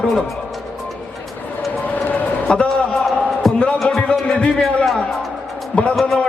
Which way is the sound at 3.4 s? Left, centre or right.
Centre.